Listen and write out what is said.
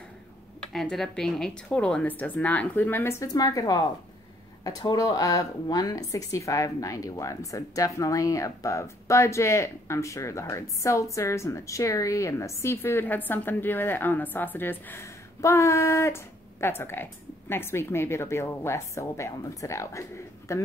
Ended up being a total, and this does not include my Misfits Market haul, a total of $165.91. So definitely above budget. I'm sure the hard seltzers and the cherry and the seafood had something to do with it. Oh, and the sausages. But that's okay. Next week, maybe it'll be a little less, so we'll balance it out. The